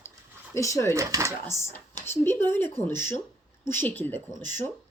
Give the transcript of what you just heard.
Ve şöyle yapacağız. Şimdi bir böyle konuşun, bu şekilde konuşun.